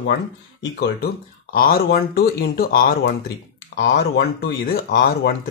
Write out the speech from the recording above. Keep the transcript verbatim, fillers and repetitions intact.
One equal to R one two into R one three. R one two இது R one.